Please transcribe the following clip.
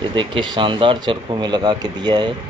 ये देखिए शानदार चरखों में लगा के दिया है।